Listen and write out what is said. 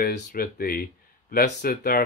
Is with thee. Blessed thou.